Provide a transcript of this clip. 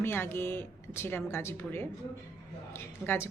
আমি আগে ছিলাম গাজীপুরে।